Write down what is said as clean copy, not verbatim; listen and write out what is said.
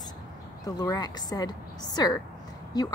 The Lorax said, "Sir, you